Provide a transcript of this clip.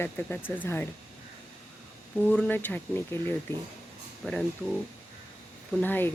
जातकाचं झाड पूर्ण छाटणी केली होती, परंतु पुन्हा एकदा.